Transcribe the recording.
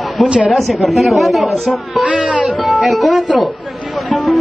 Muchas gracias, Jorgito, de corazón. Ah, el 4.